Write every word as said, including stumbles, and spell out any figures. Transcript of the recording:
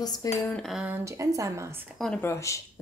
Spoon and your enzyme mask on a brush.